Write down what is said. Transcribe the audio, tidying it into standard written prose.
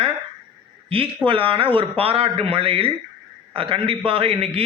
ஈக்குவலான ஒரு பாராட்டு மழையில் கண்டிப்பாக இன்னைக்கு.